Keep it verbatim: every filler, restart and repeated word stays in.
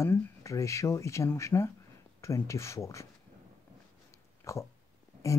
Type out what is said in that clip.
Ratio ای چند مشنه؟ چهل و چهار. خب.